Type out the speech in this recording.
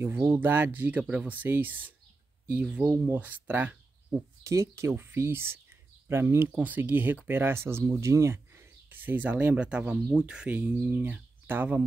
Eu vou dar a dica para vocês e vou mostrar o que que eu fiz para mim conseguir recuperar essas mudinhas. Que vocês já lembram, tava muito feinha, tava.